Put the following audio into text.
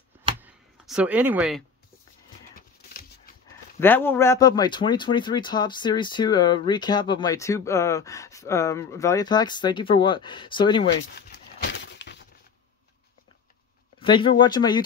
So anyway, that will wrap up my 2023 Topps Series 2 recap of my two value packs. Thank you for what. So anyway, thank you for watching my YouTube.